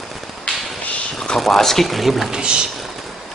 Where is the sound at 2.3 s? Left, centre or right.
Right.